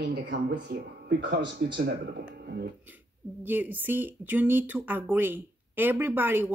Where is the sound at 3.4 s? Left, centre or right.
Centre.